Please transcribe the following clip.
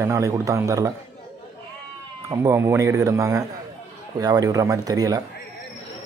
என்ன விலை கொடுத்தாங்கன்னு தெரில. ரொம்ப வம்பு பண்ணி கேட்டுக்கிட்டு இருந்தாங்க. வியாபாரி விடுற மாதிரி தெரியலை.